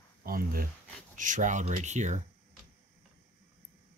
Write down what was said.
On the shroud right here.